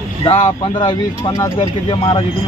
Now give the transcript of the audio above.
10, 15, 20, 50 जर के जे महाराज तुम्ही.